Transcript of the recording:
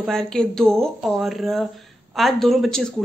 दोपहर के 2 और आज दोनों बच्चे स्कूल।